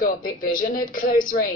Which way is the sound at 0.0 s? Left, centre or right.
Left.